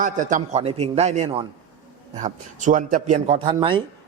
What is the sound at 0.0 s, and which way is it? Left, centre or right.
A man's voice, centre.